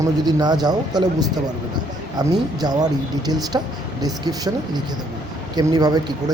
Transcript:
যদি না যাও তাহলে বুঝতে পারবে না। আমি যাওয়ার ডিটেলসটা ডিসক্রিপশানে লিখে দেবো, কেমনিভাবে কী করে।